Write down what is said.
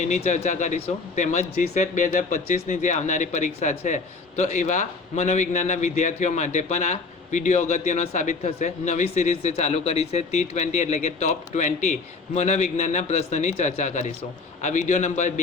એની ચર્ચા કરીશું. તેમજ જીસેટ 2025ની જે આવનારી પરીક્ષા છે, તો એવા મનોવિજ્ઞાનના વિદ્યાર્થીઓ માટે પણ આ વિડીયો અગત્યનો સાબિત થશે. નવી સિરીઝ જે ચાલુ કરી છે T20, એટલે કે ટોપ 20 મનોવિજ્ઞાનના પ્રશ્નની ચર્ચા કરીશું. આ વિડીયો નંબર